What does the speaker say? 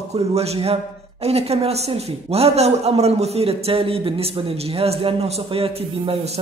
كل الواجهة، أين كاميرا السيلفي؟ وهذا هو الأمر المثير التالي بالنسبة للجهاز، لأنه سوف يأتي بما يسمى.